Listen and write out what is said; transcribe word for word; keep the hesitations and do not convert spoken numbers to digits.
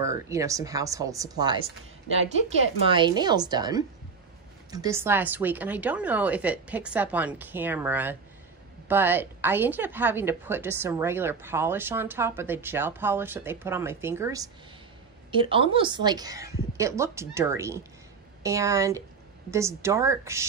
You know, some household supplies. Now, I did get my nails done this last week, and I don't know if it picks up on camera, but I ended up having to put just some regular polish on top of the gel polish that they put on my fingers. It almost like, it looked dirty, and this dark